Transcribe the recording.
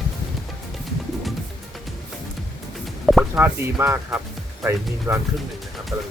รสชาติดีมากครับ ใส่มินรันครึ่งหนึ่งนะครับกำลัง